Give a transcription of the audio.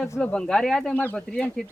પેલો ભંગારી આયા તા મારા ભત્રીજાને.